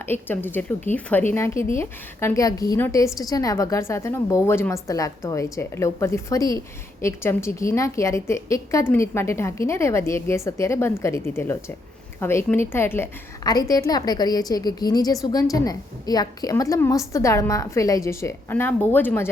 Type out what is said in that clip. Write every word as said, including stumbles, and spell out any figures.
એક ચમચી જેટલું ઘી ફરી નાખી દઈએ, કારણ કે આ ઘીનો ટેસ્ટ છે ને આ વઘાર સાથેનો બહુ જ મસ્ત લાગતો હોય છે. એટલે ઉપરથી ફરી એક ચમચી ઘી નાખી આ રીતે એકાદ મિનિટ માટે ઢાંકીને રહેવા દઈએ. ગેસ અત્યારે બંધ કરી દીધેલો છે. હવે એક મિનિટ થાય એટલે આ રીતે એટલે આપણે કરીએ છીએ કે ઘીની જે સુગંધ છે ને એ આખી મતલબ મસ્ત દાળમાં ફેલાઈ જશે અને આ બહુ જ મજા.